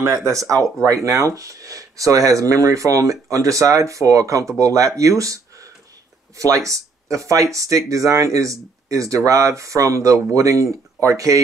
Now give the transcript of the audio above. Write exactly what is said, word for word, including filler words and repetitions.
Mat that's out right now. So it has memory foam underside for comfortable lap use. Flights, the fight stick design is is derived from the wooden arcade.